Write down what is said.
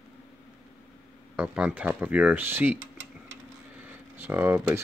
up on top of your seat. So basically